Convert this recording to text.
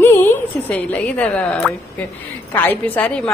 ସେ ସେଇ ଲାଗି ତାର ଖାଇ ପିଇ ସାରି।